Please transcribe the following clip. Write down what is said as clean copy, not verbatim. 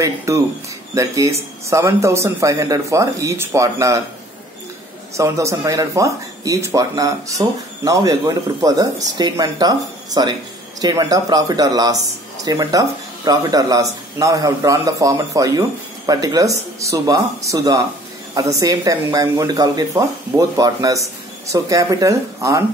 By 2, that case 7,500 for each partner. 7,500 for each partner. So now we are going to prepare the statement of profit or loss. Statement of profit or loss. Now I have drawn the format for you. Particulars, Subha, Sudha. At the same time, I am going to calculate for both partners. So capital on